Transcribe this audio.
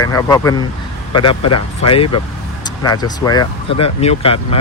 นะครับเพราะเพิ่นประดับประดาไฟแบบ น่าจะสวยอะถ้าได้มีโอกาสมา